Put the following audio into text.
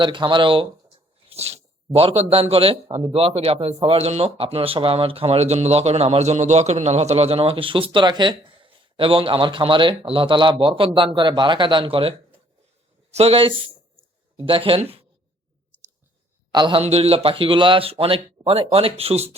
খামারেও বরকত দান করে। আমি দোয়া করি আপনাদের সবার জন্য, আপনারা সবাই আমার খামারের জন্য দোয়া করবেন, আমার জন্য দোয়া করবেন, আল্লাহ তাআলা যেন আমাকে সুস্থ রাখে এবং আমার খামারে আল্লাহ তাআলা বরকত দান করে, বারাকা দান করে। সো গাইস দেখেন, আলহামদুলিল্লাহ পাখিগুলা অনেক অনেক অনেক সুস্থ।